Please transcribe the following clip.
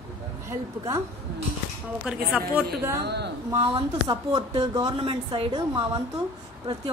హెల్ప్గా, ఒకరికి సపోర్ట్గా, మా వంతు support government side మా వంతు ప్రతి.